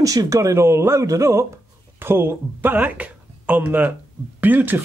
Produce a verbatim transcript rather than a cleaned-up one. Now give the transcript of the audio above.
Once you've got it all loaded up, pull back on that beautiful.